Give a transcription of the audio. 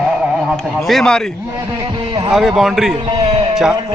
फिर मारी, अब ये बाउंड्री है।